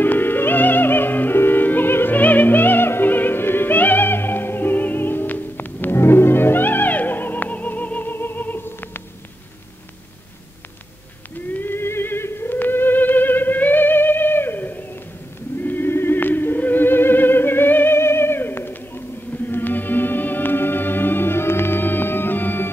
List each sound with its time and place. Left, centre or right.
0.0 s music: left
11.6 s music: left